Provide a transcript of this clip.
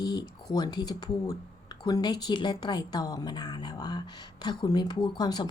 ควรที่จะพูด คุณได้คิดและไตร่ตรองมานานแล้วว่า ถ้าคุณไม่พูดความสัม